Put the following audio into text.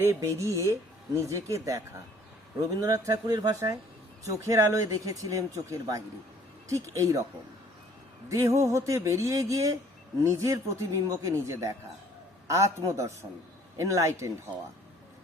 বেরিয়ে নিজেকে দেখা। রবীন্দ্রনাথ ঠাকুরের ভাষায় চোখের আলোয় দেখেছিলেন চোখের বাহিরে, ঠিক এই রকম দেহ হতে বেরিয়ে গিয়ে নিজের প্রতিবিম্বকে নিজে দেখা, আত্মদর্শন, এনলাইটেন্ড হওয়া।